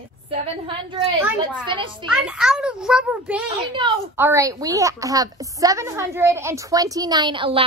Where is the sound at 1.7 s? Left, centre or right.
Centre.